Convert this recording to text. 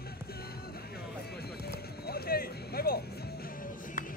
オッケー、バイボー。